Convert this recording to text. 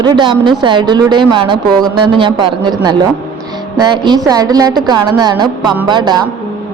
ഒരു ഡാമിന് സൈഡിലൂടെയുമാണ് പോകുന്നതെന്ന് ഞാൻ പറഞ്ഞിരുന്നല്ലോ. ഈ സൈഡിലായിട്ട് കാണുന്നതാണ് പമ്പ ഡാം.